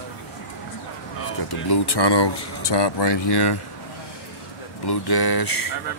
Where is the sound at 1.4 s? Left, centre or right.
Left.